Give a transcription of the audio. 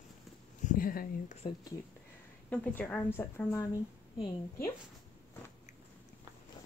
You look so cute. You can put your arms up for mommy. Thank you.